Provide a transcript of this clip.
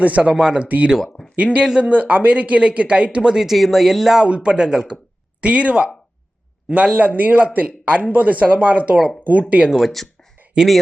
ശതമാനം തീരുവ. ഇന്ത്യയിൽ നിന്ന് അമേരിക്കയിലേക്ക് കയറ്റുമതി ചെയ്യുന്ന എല്ലാ ഉൽപ്പന്നങ്ങൾക്കും തീരുവ നല്ല നീളത്തിൽ 50% കൂട്ടിയങ്ങ് വച്ചു. ഇനി.